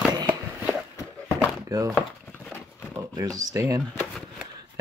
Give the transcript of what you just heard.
There we go. Oh, there's a stand.